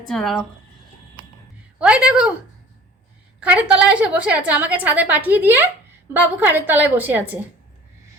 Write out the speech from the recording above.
দাঁড়াও, ওই দেখো খাটের তলায় এসে বসে আছে, আমাকে ছাদে পাঠিয়ে দিয়ে বাবু খাটের তলায় বসে আছে।